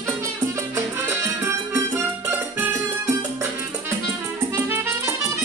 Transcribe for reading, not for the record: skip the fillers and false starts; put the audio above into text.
(no speech)